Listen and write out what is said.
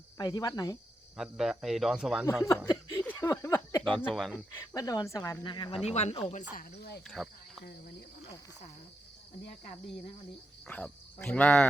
ไปที่วัดไหน วัดแดไอ้ดอนสวรรค์ดอนสวรรค์ วัด ดอนสวรรค์ วัดดอนสวรรค์นะคะ วันนี้วันออกพรรษาด้วย ครับ เออวันนี้วันออกพรรษา วันนี้อากาศดีนะวันนี้ ครับ เห็นว่า